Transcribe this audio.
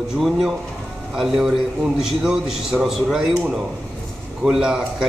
Giugno alle ore 11:12 sarò su Rai 1 con la